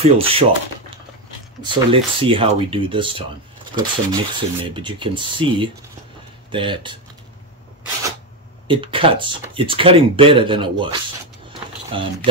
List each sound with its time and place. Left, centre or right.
0.0 s speech: centre
8.6 s speech: centre